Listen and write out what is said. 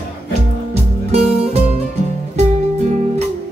(no speech)